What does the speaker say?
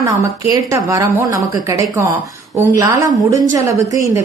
நாம கேட்ட வரமும் நமக்கு கிடைக்கும். உங்களால முடிஞ்ச அளவுக்கு இந்த